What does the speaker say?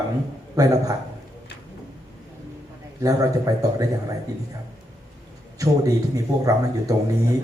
ไร่ละพัน แล้วเราจะไปต่อได้อย่างไรทีนี้ครับ โชคดีที่มีพวกเรานั่งอยู่ตรงนี้